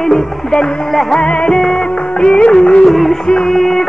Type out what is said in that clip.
ده الهنا يمشي.